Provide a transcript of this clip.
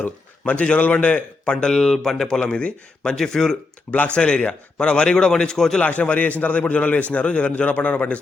మంచి జొన్నలు పండే పంటలు పండే పొలం ఇది. మంచి pure black soil area. మన వరి కూడా పండించుకోవచ్చు. లాస్ట్ టైం వరి వేసిన తర్వాత ఇప్పుడు జొన్నలు వేసినారు. జొన్న పంట.